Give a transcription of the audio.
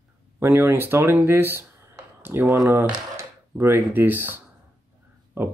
When you're installing this, you wanna break this